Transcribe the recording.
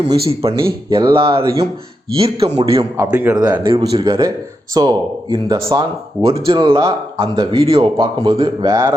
Music பண்ணி எல்லாரையும் ஈர்க்க முடியும் அப்படிங்கிறத நிரூபிச்சிருக்காரு. ஸோ இந்த சாங் ஒரிஜினலாக அந்த வீடியோவை பார்க்கும்போது வேறு.